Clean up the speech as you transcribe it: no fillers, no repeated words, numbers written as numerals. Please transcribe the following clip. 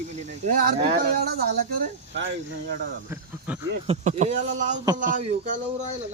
ए यार, तू काय येडा झाला का रे? काय नाही येडा झाला. ए, याला लाव तो लाव, ह्यो काय लावू राहिला?